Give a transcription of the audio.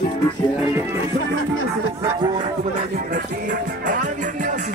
Печали. Забор, на нем. А.